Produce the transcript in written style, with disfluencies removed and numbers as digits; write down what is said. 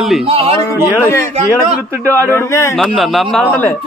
ఏడ పిలుస్తుంటే వాడు నన్ను అంటలే.